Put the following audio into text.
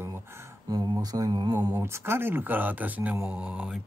もうそういうの、もう疲れるから、私ね、もう。